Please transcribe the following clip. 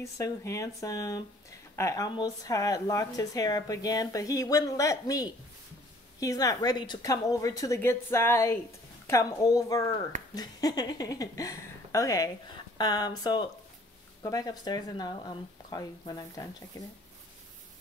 He's so handsome. I almost had locked his hair up again, but he wouldn't let me. He's not ready to come over to the good side. Come over. Okay. So go back upstairs and I'll call you when I'm done checking it.